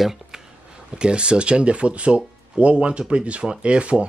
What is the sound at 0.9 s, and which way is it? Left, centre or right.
Speech, centre.